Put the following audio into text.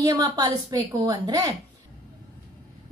ನಿಯಮ ಪಾಲಿಸಬೇಕು ಅಂದ್ರೆ.